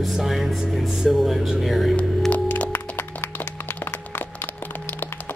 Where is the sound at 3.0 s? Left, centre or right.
Left.